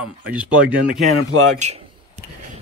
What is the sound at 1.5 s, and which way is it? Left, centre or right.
Speech, right.